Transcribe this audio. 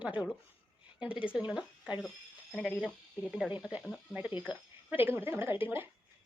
മാത്രമേ ഉള്ളൂ. എന്നിട്ട് ജസ്റ്റ് ഇങ്ങനെ ഒന്ന് കഴുകും. അതിന്റെ അടിയിലും പിരിയത്തിന്റെ അവിടെയും ഒക്കെ ഒന്ന് നന്നായിട്ട് തേക്കുക. ഇവിടെ തേക്കുന്ന കൂട്ടത്തിൽ നമ്മുടെ കഴുത്തിനും കൂടെ.